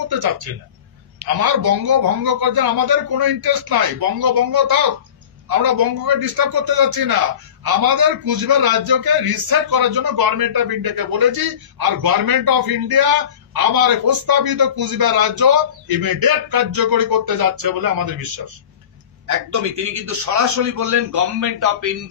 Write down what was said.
করতে চাচ্ছি না। আমার বঙ্গ ভঙ্গ করার আমাদের কোনো ইন্টারেস্ট নাই, বঙ্গ বঙ্গ থাক, আমরা বঙ্গকে ডিস্টার্ব করতে যাচ্ছি না। আমাদের কুচবিহার রাজ্যকে রিসেট করার জন্য গভর্নমেন্ট অফ ইন্ডিয়াকে বলেছি, আর গভর্নমেন্ট অফ ইন্ডিয়া আমার প্রস্তাবিত কুচবিহার রাজ্য ইমিডিয়েট কার্যকরী করতে যাচ্ছে বলে আমাদের বিশ্বাস। একদমই, তিনি কিন্তু সরাসরি বললেন গভর্নমেন্ট অফ